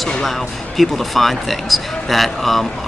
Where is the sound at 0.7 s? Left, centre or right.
Centre.